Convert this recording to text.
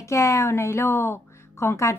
แก้วในโลกของการ